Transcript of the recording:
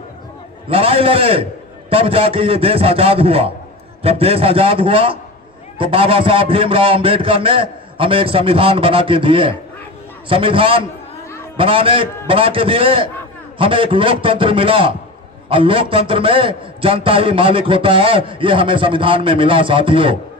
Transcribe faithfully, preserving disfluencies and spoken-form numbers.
लड़ाई लड़े, तब जाके ये देश आजाद हुआ। जब देश आजाद हुआ तो बाबा साहब भीमराव अंबेडकर ने हमें एक संविधान बना के दिए। संविधान बनाने बना के दिए, हमें एक लोकतंत्र मिला और लोकतंत्र में जनता ही मालिक होता है, ये हमें संविधान में मिला साथियों।